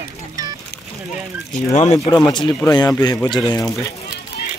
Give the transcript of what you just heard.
वहाँ में पूरा मछली पूरा यहाँ पे है, बहुत ज़्यादा यहाँ पे।